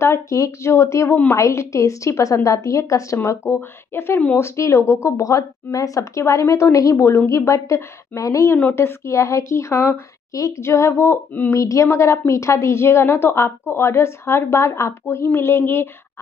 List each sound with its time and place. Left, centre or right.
0.0 s speech: left
3.2 s a woman's voice: left
11.5 s a woman's voice: left